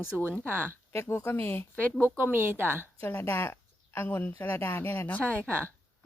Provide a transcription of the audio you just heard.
0ค่ะ เฟซบุ๊กก็มี Facebook ก็มีจ้ะ ชลดาองุ่นชลดาเนี่ยแหละเนาะ ใช่ค่ะ